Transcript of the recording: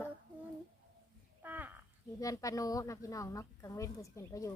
เฮือนป้า อยู่เฮือนปาโนนะพี่น้องเนาะกลางเว้นเพิ่นสิขึ้นไปอยู่